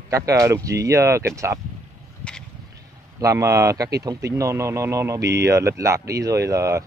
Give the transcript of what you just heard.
Các đồng chí cảnh sát làm các cái thông tin nó bị lệch lạc đi rồi là.